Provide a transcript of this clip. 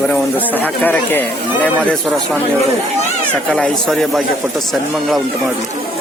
ಇವರ ಒಂದು ಸಹಕಾರಕ್ಕೆ ಮಲೆ ಮಹದೇಶ್ವರ ಸ್ವಾಮಿಯವರು ಸಕಲ ಐಶ್ವರ್ಯ ಭಾಗ್ಯ ಕೊಟ್ಟು ಸನ್ಮಂಗಳ ಉಂಟು ಮಾಡಲಿ.